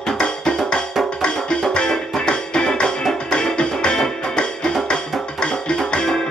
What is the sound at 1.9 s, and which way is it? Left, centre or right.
Music, left.